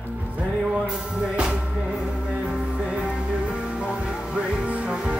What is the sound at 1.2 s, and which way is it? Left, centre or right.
Music, centre.